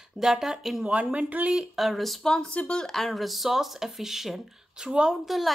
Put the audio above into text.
that are environmentally responsible and resource efficient throughout the